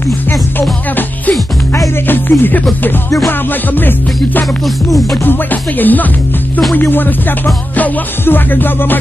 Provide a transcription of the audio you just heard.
S-O-F-T. I hate an MC hypocrite. You rhyme like a misfit. You try to flow smooth, but you ain't saying nothing. So when you wanna step up, throw up, so I can grab my.